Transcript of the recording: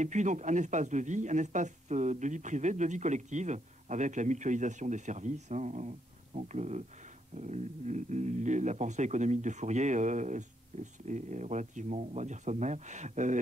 Et puis donc un espace de vie, un espace de vie privée, de vie collective, avec la mutualisation des services. Hein. Donc la pensée économique de Fourier est relativement, on va dire, sommaire.